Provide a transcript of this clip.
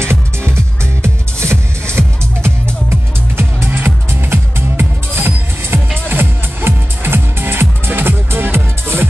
Tak to bude.